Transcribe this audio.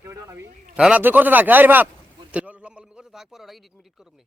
না না, তুই করতে থাক। আরে ভাত, তুই লম্বা লম্বি করতে থাক, পরে ওটা এডিট মিডিট করব।